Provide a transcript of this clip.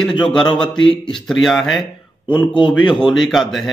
जो गर्भवती स्त्रियां हैं उनको भी होलिका दहन।